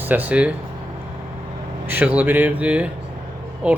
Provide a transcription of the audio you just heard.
Hissəsi işıqlı bir evdir.